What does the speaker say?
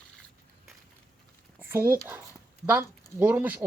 Soğuktan korumuş.